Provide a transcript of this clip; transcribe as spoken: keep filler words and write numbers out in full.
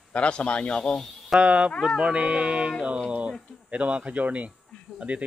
Tara, samahan niyo ako. Uh, good morning. Oh, ito mga ka-journey. Andito.